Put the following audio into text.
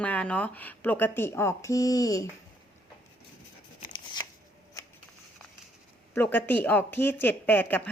มาเนาะปกติออกที่ 78 กับ